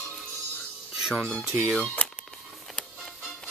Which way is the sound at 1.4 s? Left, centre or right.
Centre.